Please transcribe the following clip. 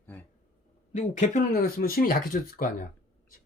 네. 근데 이거 개편운동 했으면 힘이 약해졌을 거 아니야.